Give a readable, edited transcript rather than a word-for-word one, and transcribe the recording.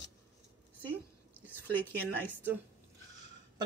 See, it's flaky and nice too. But